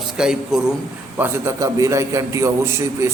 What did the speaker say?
Subscribe করুন, পাশে থাকা বেল আইকনটি অবশ্যই প্রেস।